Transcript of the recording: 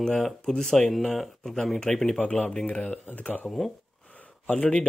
புதுசாக என்ன programming try பண்ணி பார்க்கலாம் அப்படிங்கிற அதுக்காகவும், ஆல்ரெடி.